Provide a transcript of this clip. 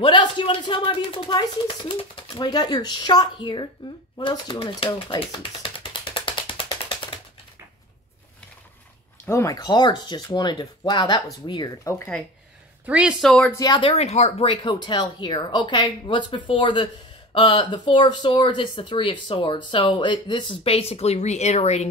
What else do you want to tell my beautiful Pisces? Well, you got your shot here. What else do you want to tell Pisces? Oh, my cards just wanted to... Wow, that was weird. Okay. Three of Swords. Yeah, they're in Heartbreak Hotel here. Okay, what's before the Four of Swords? It's the Three of Swords. So this is basically reiterating.